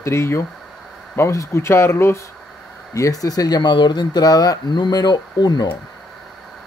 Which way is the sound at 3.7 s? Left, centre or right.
Left.